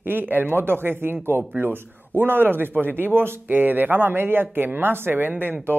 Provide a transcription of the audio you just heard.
Y el Moto G5 Plus, uno de los dispositivos de gama media que más se vende en todo